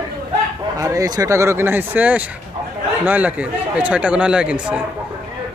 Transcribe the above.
আর এই 6টা গরু কিনা হয়েছে 9 লাখে। এই 6টা 9 লাখ কিনছে।